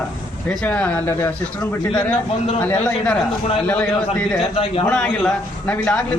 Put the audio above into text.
Patient ಅಲ್ಲಿ sister ಬಿಟ್ಟಿದ್ದಾರೆ, ಅಲ್ಲೆಲ್ಲ ಇದ್ದಾರೆ, ಅಲ್ಲೆಲ್ಲ ವ್ಯವಸ್ಥೆ ಇದೆ. ಗುಣ ಆಗಿಲ್ಲ. ನಾವಿಲ್ಲಿ ಆಗ್ಲಿ.